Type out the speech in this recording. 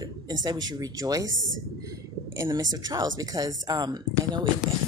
Instead, we should rejoice in the midst of trials, because I know in,